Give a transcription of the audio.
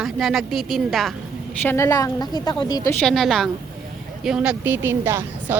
Na nagtitinda. Siya na lang. Nakita ko dito, siya na lang yung nagtitinda. So,